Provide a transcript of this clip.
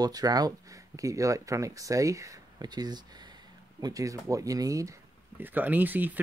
Water out and keep your electronics safe, which is what you need. It's got an EC3